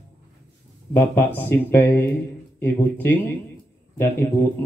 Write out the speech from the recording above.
Bapak Simpei, Ibu Cing, dan Ibu.